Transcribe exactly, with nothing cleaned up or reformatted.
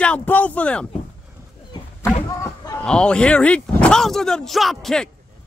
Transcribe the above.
Down both of them. Oh, here he comes with a drop kick.